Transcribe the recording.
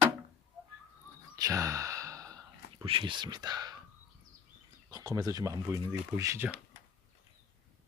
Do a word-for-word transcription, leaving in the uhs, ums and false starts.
자, 보시겠습니다. 컴컴해서 지금 안 보이는데 이거 보이시죠?